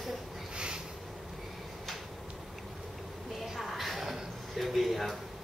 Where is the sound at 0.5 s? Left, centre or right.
Right.